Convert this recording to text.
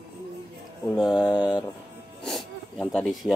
Ular yang tadi siang.